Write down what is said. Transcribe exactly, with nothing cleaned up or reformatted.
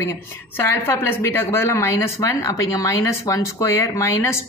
So alpha plus பீட்டாக்கு பதிலாக minus one. அப்போ இங்கே minus one square minus.